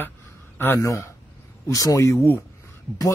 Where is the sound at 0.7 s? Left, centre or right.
Left.